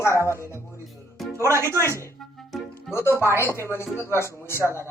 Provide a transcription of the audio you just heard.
খারাপ আছে, না, করি দিও না। তোরা কিতা অইছে? ও তো বাড়ির ফ্যামিলি তো থোড়া সমস্যা লাগা।